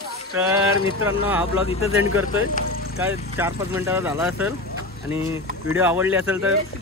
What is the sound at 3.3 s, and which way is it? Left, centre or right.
Speech, centre.